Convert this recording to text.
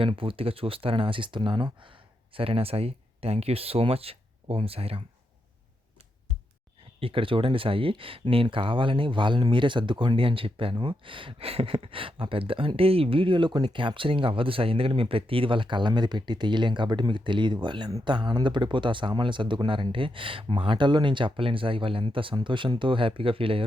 పూర్తిగా చూస్తారని ఆశిస్తున్నాను. సరేనా Sai? Thank you so much. Om Sairam. ఇక్కడ చూడండి సాయి, నేను కావాలని వాళ్ళని మీరే సర్దుకోండి అని చెప్పాను. ఆ పెద్ద అంటే ఈ వీడియోలో కొన్ని క్యాప్చరింగ్ అవ్వదు సాయి, ఎందుకంటే మేము ప్రతిదీ వాళ్ళ కళ్ళ మీద పెట్టి తీయలేం కాబట్టి మీకు తెలియదు. వాళ్ళు ఎంత ఆనందపడిపోతూ ఆ సామాన్లు సర్దుకున్నారంటే మాటల్లో నేను చెప్పలేను సాయి, వాళ్ళు ఎంత సంతోషంతో హ్యాపీగా ఫీల్ అయ్యారు.